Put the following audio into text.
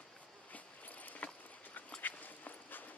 (no speech)